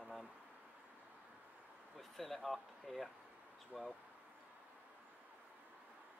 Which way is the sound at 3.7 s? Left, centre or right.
Centre.